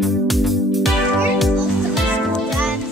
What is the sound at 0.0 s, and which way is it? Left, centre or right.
Music, centre.